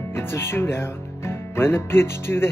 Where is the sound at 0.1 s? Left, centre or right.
Left.